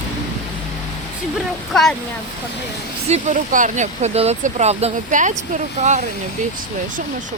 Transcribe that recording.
Всі перукарні обходили. Всі перукарні обходили, це правда. Ми п'ять перукарень обійшли. Що ми шукаємо?